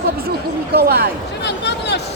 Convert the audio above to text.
Po brzuchu, Mikołaj. Szymon, podnoś.